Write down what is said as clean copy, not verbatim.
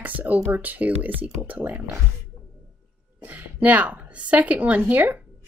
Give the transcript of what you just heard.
X over 2 is equal to lambda. Now, second one here.